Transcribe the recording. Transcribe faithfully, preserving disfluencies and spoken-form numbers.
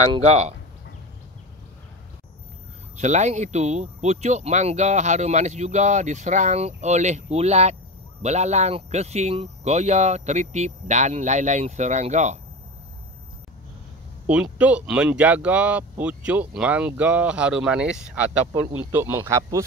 Mangga. Selain itu, pucuk mangga harum manis juga diserang oleh ulat, belalang, kesing, koya, teritip dan lain-lain serangga. Untuk menjaga pucuk mangga harum manis ataupun untuk menghapus